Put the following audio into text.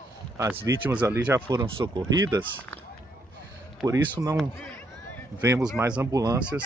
As vítimas ali já foram socorridas, por isso não vemos mais ambulâncias.